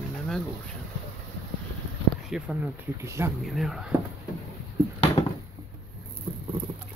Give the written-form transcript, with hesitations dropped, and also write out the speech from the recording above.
Den är godkänd. Se ifall jag trycker slangen här då.